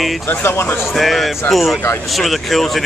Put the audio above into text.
That's that one that's But some of the cool things.